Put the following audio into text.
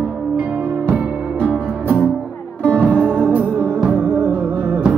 (no speech)